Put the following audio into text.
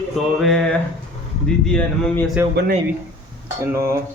તો હવે દીદી અને મમ્મીએ સેવ બનાવી, એનો.